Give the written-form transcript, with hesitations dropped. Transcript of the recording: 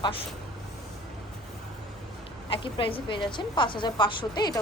500 একই প্রাইসে পেয়ে যাচ্ছেন 5500-তে। এটা।